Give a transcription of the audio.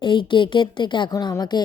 এই কেকের থেকে এখন আমাকে।